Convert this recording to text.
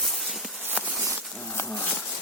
Ага.